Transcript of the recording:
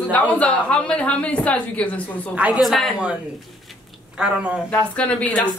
That one's a, how many stars you give this one so far? I give that one, I don't know. That's gonna be, that's